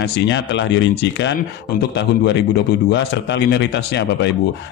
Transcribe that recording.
Estimasinya telah dirincikan untuk tahun 2022 serta linearitasnya Bapak Ibu.